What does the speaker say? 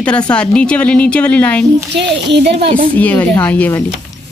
तरह सा नीचे वाली लाइन, नीचे इधर बाबा, ये वाली, हाँ ये वाली।